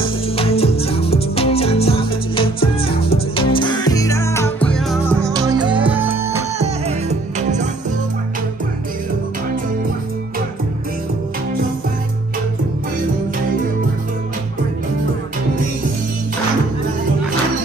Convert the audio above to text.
Turn it up, yeah.